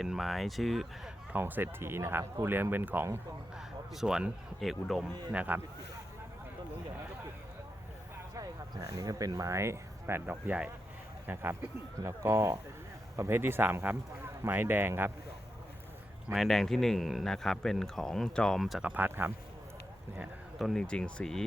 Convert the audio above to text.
เป็นไม้ชื่อทองเศรษฐีนะครับ ผู้เลี้ยงเป็นของ สวนเอกอุดมนะครับ อันนี้ก็เป็นไม้8ดอกใหญ่ นะครับ แล้วก็ ประเภทที่ 3 ครับ ไม้แดงครับ ไม้แดงที่1นะครับ เป็นของจอมจักรพรรดิครับ นะฮะต้นจริงๆสี